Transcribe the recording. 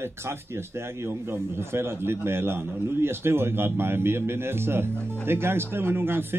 Kraftig og stærk i ungdommen, og så falder det lidt med alderen. Og nu, jeg skriver ikke ret meget mere, men altså, dengang skrev man nogle gange.